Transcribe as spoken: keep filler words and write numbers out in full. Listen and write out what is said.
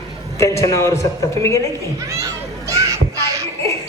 त्यांच्या नावावर सत्ता. तुम्ही गेले की?